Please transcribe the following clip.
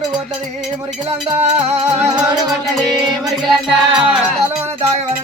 కొట్లది మురికిలందా. దాగవర.